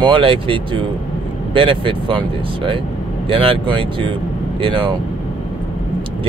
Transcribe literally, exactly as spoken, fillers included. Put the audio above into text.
More likely to benefit from this, right? They're not going to, you know,